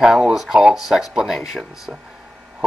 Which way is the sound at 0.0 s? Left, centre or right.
Centre.